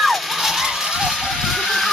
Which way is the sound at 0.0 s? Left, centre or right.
Centre.